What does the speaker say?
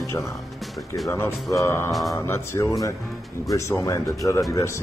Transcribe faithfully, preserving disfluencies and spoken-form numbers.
Artigianato, perché la nostra nazione in questo momento già da diversi